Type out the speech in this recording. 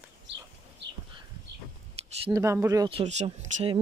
Şimdi ben buraya oturacağım. Çayımı